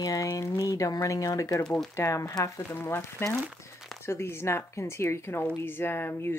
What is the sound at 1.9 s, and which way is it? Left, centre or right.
Speech, left.